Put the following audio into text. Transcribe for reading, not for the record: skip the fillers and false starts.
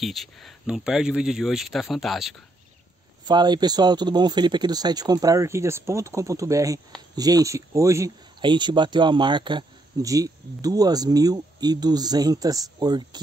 Kit. Não perde o vídeo de hoje que tá fantástico. Fala aí pessoal, tudo bom? Felipe aqui do site comprarorquideas.com.br. Gente, hoje a gente bateu a marca de 2.200 orquídeas.